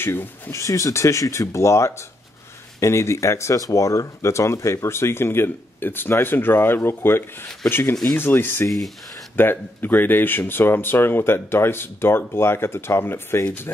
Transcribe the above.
Just use a tissue to blot any of the excess water that's on the paper so you can get it's nice and dry real quick, but you can easily see that gradation. So I'm starting with that nice dark black at the top and it fades down.